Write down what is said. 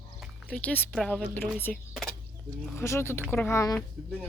Такі справи, друзі. Хожу тут кругами.